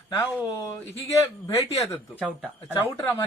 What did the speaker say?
ನಾವು ಹೀಗೆ ಭೇಟಿಯಾದದ್ದು ಚೌಟ. ಚೌಟ್ರ.